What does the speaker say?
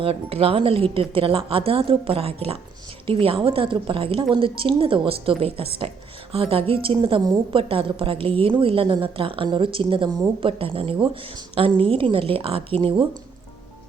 ಡ್ರಾನಲ್ಲಿ ಇಟ್ಟಿರ್ತೀರಲ್ಲ, ಅದಾದರೂ ಪರವಾಗಿಲ್ಲ, ನೀವು ಯಾವುದಾದ್ರೂ ಪರವಾಗಿಲ್ಲ, ಒಂದು ಚಿನ್ನದ ವಸ್ತು ಬೇಕಷ್ಟೆ. ಹಾಗಾಗಿ ಚಿನ್ನದ ಮೂಗ್ಬಟ್ಟಾದರೂ ಪರವಾಗಿಲ್ಲ, ಏನೂ ಇಲ್ಲ ನನ್ನ ಹತ್ರ ಅನ್ನೋರು ಚಿನ್ನದ ಮೂಗ್ಬಟ್ಟನ್ನು ನೀವು ಆ ನೀರಿನಲ್ಲಿ ಹಾಕಿ ನೀವು.